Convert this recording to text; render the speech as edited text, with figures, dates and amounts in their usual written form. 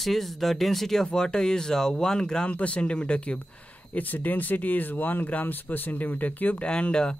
Is the density of water is 1 gram per centimeter cube. Its density is 1 grams per centimeter cubed, and